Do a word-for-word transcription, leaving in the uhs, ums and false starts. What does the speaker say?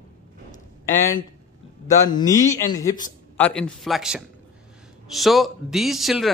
and the knee and hips are in flexion. So these children